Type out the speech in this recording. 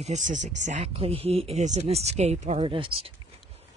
This is exactly, he is an escape artist.